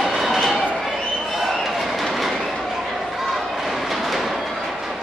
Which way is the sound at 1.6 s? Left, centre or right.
Centre.